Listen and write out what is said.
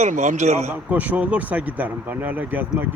Mı amcalarına? Ya ben koşu olursa giderim. Ben öyle gezmek.